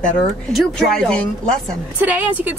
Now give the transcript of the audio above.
Better driving lesson. Today, as you can